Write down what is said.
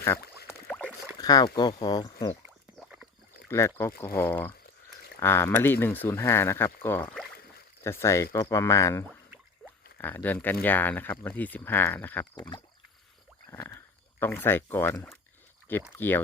ครับ ข้าวกข6และกข มะลิ105นะครับ ก็ จะใส่ก็ประมาณ เดือนกันยานะครับ วันที่15นะครับผม ต้องใส่ก่อน เก็บเกี่ยว